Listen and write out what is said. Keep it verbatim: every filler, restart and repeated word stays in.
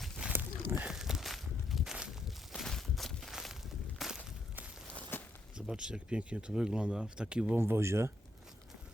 Zobaczcie, jak pięknie to wygląda w takim wąwozie.